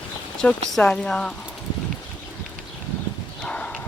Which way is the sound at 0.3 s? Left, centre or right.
Centre.